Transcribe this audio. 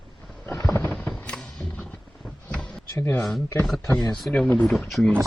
최대한 깨끗하게 쓰려고 노력 중에.